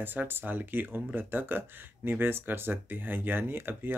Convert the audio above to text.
65 साल की उम्र तक निवेश कर सकते हैं। यानी अभी।